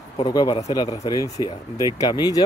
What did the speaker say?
Por lo cual, para hacer la transferencia de camilla,